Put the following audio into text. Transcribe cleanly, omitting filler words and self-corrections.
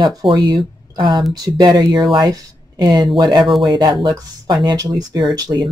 Up for you to better your life in whatever way that looks, financially, spiritually,